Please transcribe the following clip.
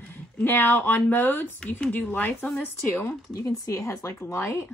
Now on modes, you can do lights on this too. You can see it has like light.